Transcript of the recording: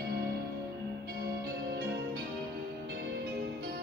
(no speech)